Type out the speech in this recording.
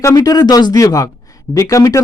ডেকামিটারে 10 দিয়ে ভাগ, ডেকামিটার।